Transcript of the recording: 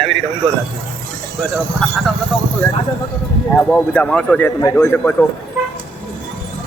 આવી રીતે ઊંધો જ રાખજો. બસ, હવે પાછળ કરતો કરતો જાય. આ બહુ બધા માણસો છે, તમે જોઈ શકો છો.